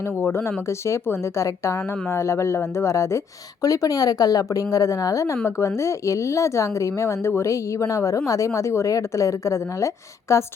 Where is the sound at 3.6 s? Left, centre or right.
Left.